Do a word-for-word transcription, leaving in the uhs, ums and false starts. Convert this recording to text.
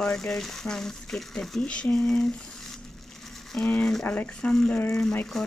Ordered from Skip the Dishes. And Alexander, my.